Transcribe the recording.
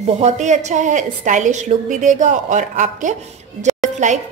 बहुत ही अच्छा है, स्टाइलिश लुक भी देगा और आपके जस्ट लाइक।